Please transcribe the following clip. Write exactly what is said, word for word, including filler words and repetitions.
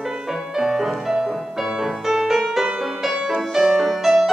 (no speech)